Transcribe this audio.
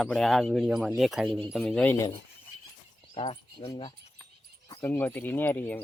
આપણે આ વિડીયોમાં દેખાડ્યું, તમે જોઈ લેજો. કા ગંગા ગંગોત્રી નેરી. હવે.